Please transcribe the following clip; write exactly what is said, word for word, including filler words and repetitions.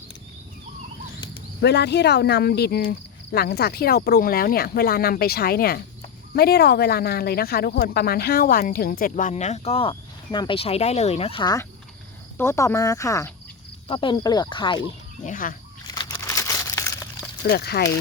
เวลาที่เรานำดินหลังจากที่เราปรุงแล้วเนี่ย เวลานำไปใช้เนี่ย ไม่ได้รอเวลานานเลยนะคะ ทุกคนประมาณ ห้า วันถึง เจ็ด วันนะ ก็นำไปใช้ได้เลยนะคะ ตัวต่อมาค่ะ ก็เป็นเปลือกไข่เนี่ยค่ะ เปลือกไข่